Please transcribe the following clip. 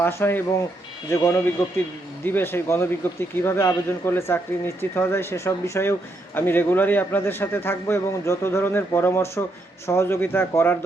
পাশ হয় এবং যে গণবিজ্ঞপ্তি দিবে সেই গণবিজ্ঞপ্তি কীভাবে আবেদন করলে চাকরি নিশ্চিত হওয়া যায় সেসব বিষয়েও আমি রেগুলারই আপনাদের সাথে থাকবো এবং যত ধরনের পরামর্শ সহযোগিতা করার।